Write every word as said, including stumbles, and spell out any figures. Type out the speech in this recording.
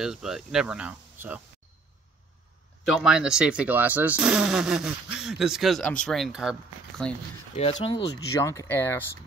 Is, but you never know. So don't mind the safety glasses. It's because I'm spraying carb clean. Yeah, it's one of those junk ass.